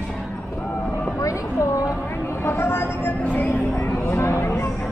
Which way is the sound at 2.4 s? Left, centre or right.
Left.